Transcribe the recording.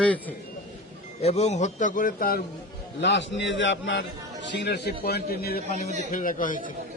হয়েছে এবং হত্যা করে তার লাশ নিয়ে যে আপনার সিংড়ার সেই পয়েন্টে নিয়ে যে পানির মধ্যে ফেলে রাখা হয়েছে।